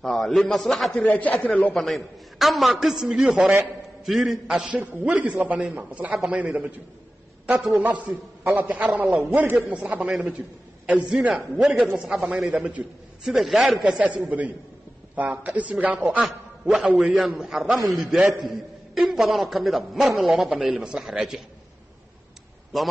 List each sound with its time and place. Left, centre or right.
0.0 s a man's voice: centre
1.0 s a man's voice: centre
1.7 s a man's voice: centre
4.7 s a man's voice: centre
7.7 s a man's voice: right; by 13.7 s centre
13.8 s a man's voice: centre
22.7 s a man's voice: centre